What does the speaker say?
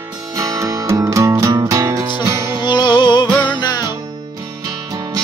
It's all over now.